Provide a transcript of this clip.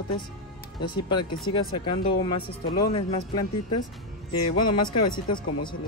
Y así para que siga sacando más estolones, más plantitas, que bueno, más cabecitas como se le